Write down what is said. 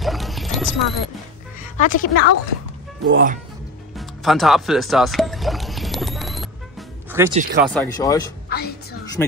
Jetzt mal. Warte, gib mir auch. Boah. Fanta Apfel ist das. Ist richtig krass, sag ich euch. Alter. Schmeckt.